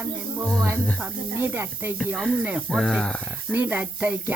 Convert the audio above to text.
Mo wan pa nida tegi omne hote. Nida tegi.